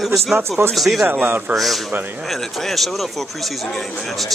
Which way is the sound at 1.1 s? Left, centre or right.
Right.